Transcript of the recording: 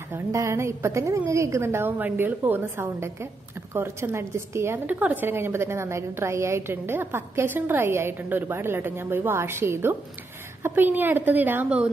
അതുകൊണ്ടാണ് ഇപ്പം തന്നെ നിങ്ങൾ കേൾക്കുന്നുണ്ടാവും വണ്ടികൾ പോകുന്ന സൗണ്ടൊക്കെ. അപ്പോൾ കുറച്ചൊന്ന് അഡ്ജസ്റ്റ് ചെയ്യുക. എന്നിട്ട് കുറച്ച് നേരം കഴിഞ്ഞപ്പോൾ തന്നെ നന്നായിട്ട് ഡ്രൈ ആയിട്ടുണ്ട്. അപ്പോൾ അത്യാവശ്യം ഡ്രൈ ആയിട്ടുണ്ട്, ഒരുപാടല്ല കേട്ടോ. ഞാൻ പോയി വാഷ് ചെയ്തു. അപ്പോൾ ഇനി അടുത്തത് ഇടാൻ പോകുന്നത്.